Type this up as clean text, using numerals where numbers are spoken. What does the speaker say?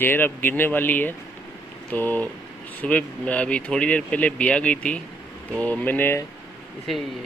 जेर अब गिरने वाली है। तो सुबह मैं अभी थोड़ी देर पहले बिया गई थी, तो मैंने इसे।